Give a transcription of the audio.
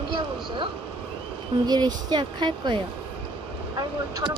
경기하고 있어요? 경기를 시작할 거예요. 아이고, 저랑.